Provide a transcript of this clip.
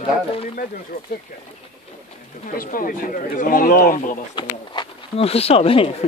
Perché sono all'ombra, basta. Non lo so, bene.